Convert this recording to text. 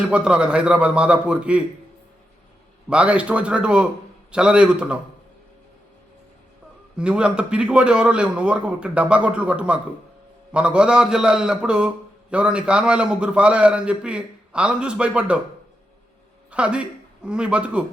వెళ్ళిపోతున్నావు కదా హైదరాబాద్ మాదాపూర్కి, బాగా ఇష్టం వచ్చినట్టు చెలరేగుతున్నావు. నువ్వు అంత పిరికివాడు ఎవరో లేవు. నువ్వు వరకు ఇక్కడ డబ్బా కొట్లు కొట్టు మాకు. మన గోదావరి జిల్లా వెళ్ళినప్పుడు ఎవరో నీ కాన్వాయ్లో ముగ్గురు ఫాలో అయ్యారని చెప్పి వాళ్ళని చూసి భయపడ్డావు. అది మీ బతుకు.